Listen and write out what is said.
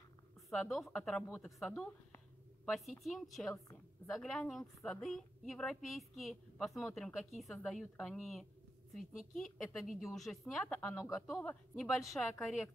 Садов, от работы в саду. Посетим Челси, заглянем в сады европейские, посмотрим, какие создают они цветники. Это видео уже снято, оно готово. Небольшая коррекция.